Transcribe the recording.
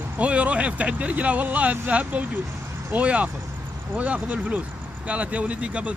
وهو يروح يفتح الدرج، لا والله الذهب موجود، وهو ياخذ الفلوس. قالت يا ولدي قبل.